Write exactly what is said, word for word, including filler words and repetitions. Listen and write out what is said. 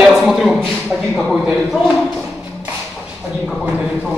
Я смотрю один какой-то электрон, один какой-то электрон.